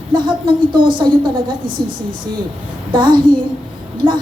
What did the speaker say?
Lahat ng ito sa'yo talaga isisisi. Dahil lahat